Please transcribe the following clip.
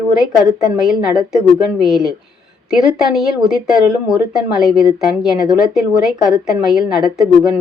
உறை கருத்தன் மயில் நடத்து குகன் வேலே. திருத்தணியில் உதித்தருளும் ஒருத்தன் மலைவிருத்தன் எனதுளத்தில் உறை கருத்தன் மயில் நடத்து குகன்.